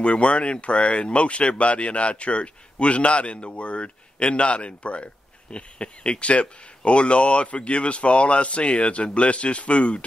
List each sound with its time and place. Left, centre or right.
0.0 s speech: left